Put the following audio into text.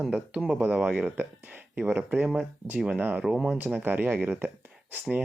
ತುಂಬ ಬಲವಾಗಿರುತ್ತೆ. ಇವರ ಪ್ರೇಮ ಜೀವನ ರೋಮಾಂಚನಕಾರಿಯಾಗಿರುತ್ತೆ. ಸ್ನೇಹ.